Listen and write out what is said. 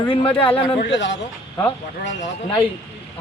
नवीनमध्ये आल्यानंतर हा? नाही.